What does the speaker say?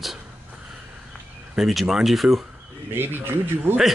Maybe Jumanji Fu? Maybe Juju. Hey.